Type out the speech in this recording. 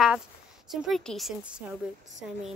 Have some pretty decent snow boots. I mean,